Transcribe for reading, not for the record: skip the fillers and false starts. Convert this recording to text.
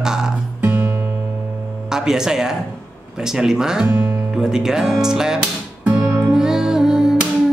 A. A biasa ya. Bassnya 5, 2, 3, slap.